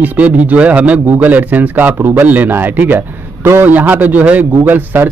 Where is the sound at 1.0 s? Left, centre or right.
Right.